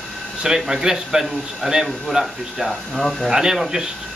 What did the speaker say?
Select my grist bins, and then we'll go that to start. Okay. And then we're just